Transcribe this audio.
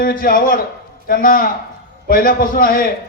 सेवेची आवड त्यांना पहिल्यापासून आहे.